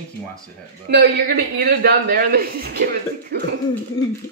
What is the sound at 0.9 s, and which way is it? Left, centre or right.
A man's voice, right.